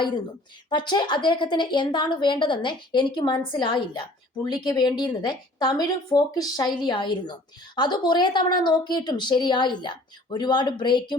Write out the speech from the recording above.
പക്ഷേ അദ്ദേഹത്തിന് എന്താണ് വേണ്ടതെന്ന് എനിക്ക് മനസ്സിലായില്ല. പുള്ളിക്ക് വേണ്ടിയിരുന്നത് തമിഴ് ഫോക്കിഷ് ശൈലിയായിരുന്നു. അത് കുറേ തവണ നോക്കിയിട്ടും ശരിയായില്ല. ഒരുപാട് ബ്രേക്കും.